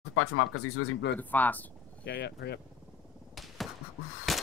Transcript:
To patch him up because he's losing blood fast. Yeah, hurry up.